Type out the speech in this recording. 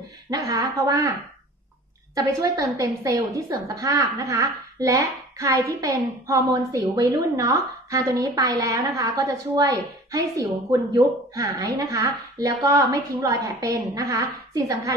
นะคะ เพราะว่า จะไปช่วยเติมเต็มเซลล์ที่เสื่อมสภาพนะคะ และใครที่เป็นฮอร์โมนสิววัยรุ่นเนาะทานตัวนี้ไปแล้วนะคะ ก็จะช่วยให้สิวของคุณยุบหายนะคะ แล้วก็ไม่ทิ้งรอยแผลเป็นนะคะ สิ่งสำคัญ